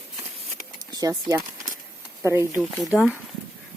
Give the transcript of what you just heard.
Зараз я перейду туди.